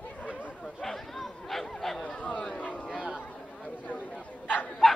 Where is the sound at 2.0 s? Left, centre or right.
Left.